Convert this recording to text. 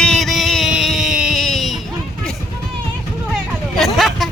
দিদি।